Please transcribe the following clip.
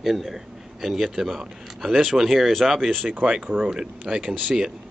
in there and get them out. Now this one here is obviously quite corroded. I can see it.